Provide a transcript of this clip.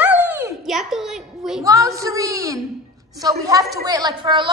You have to like wait. Wow, Serene. So we have to wait like for a